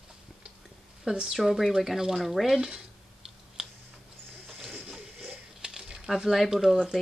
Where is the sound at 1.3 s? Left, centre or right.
Centre.